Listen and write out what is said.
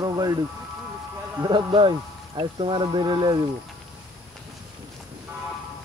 ভাই, মুরাদ ভাই, আজ তোমার ধরে লিয়ে দিব।